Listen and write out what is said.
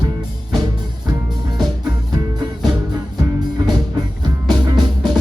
(no speech)